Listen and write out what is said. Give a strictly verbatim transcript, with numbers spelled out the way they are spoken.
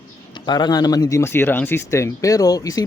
Para nga naman hindi masira ang system. Pero isipin